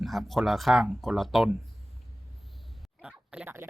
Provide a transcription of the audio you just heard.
นะครับ คนละข้างคนละต้น